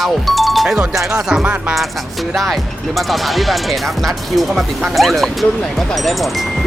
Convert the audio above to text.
ใครสนใจก็สามารถมาสั่งซื้อได้ หรือมาสอบถามที่แฟนเพจนะครับ นัดคิวเข้ามาติดตั้งกันได้เลย รุ่นไหนก็ใส่ได้หมด